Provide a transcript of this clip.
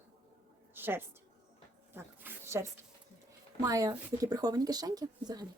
Шерсть. Так, шерсть. Має такі приховані кишеньки взагалі.